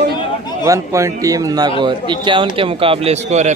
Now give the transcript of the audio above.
1 point team Nagaur. 51 के मुकाबले score है।